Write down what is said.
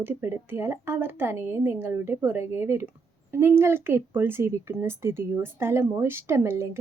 ബോധ്യപ്പെടുത്തിയാൽ അവർ തനിയെ നിങ്ങളുടെ പുറകെ വരും. നിങ്ങൾക്ക് ഇപ്പോൾ ജീവിക്കുന്ന സ്ഥിതിയോ സ്ഥലമോ ഇഷ്ടമല്ലെങ്കിൽ.